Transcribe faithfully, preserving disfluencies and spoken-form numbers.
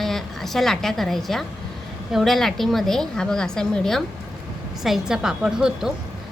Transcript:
अशा लाट्या करायच्या. एवढ्या लाटीमध्ये हा बघा असा मीडियम साईजचा पापड होतो.